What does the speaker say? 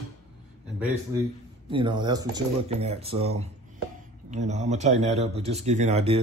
And basically, you know, that's what you're looking at. So, you know, I'm gonna tighten that up, but just give you an idea.